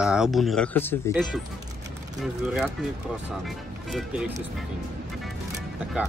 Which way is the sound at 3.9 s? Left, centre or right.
Centre.